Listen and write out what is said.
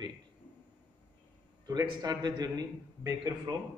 So let's start the journey, baker from